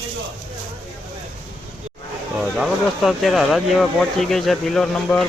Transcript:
તો ચાલો દોસ્તો, અત્યારે હરાજી હવે પહોંચી ગઈ છે પિલર નંબર.